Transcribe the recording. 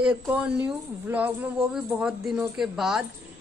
एक और new vlog में, वो भी बहुत दिनों के बाद।